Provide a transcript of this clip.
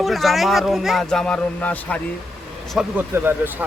জামা রন্না, শাড়ি সবই করতে পারবে।